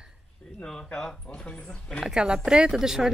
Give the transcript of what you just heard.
Não, aquela uma camisa preta. Aquela preta, deixa eu olhar.